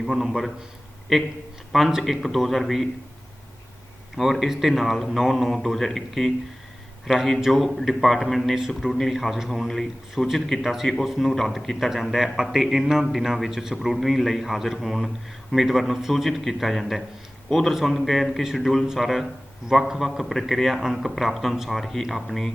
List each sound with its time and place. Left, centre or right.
0.0 s a man's voice: centre
4.4 s a man's voice: centre
7.4 s a man's voice: centre